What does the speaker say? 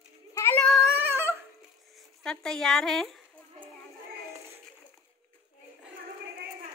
Hello, सब तैयार हैं।